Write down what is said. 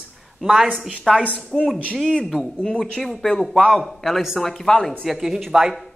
Mas está escondido o motivo pelo qual elas são equivalentes. E aqui a gente vai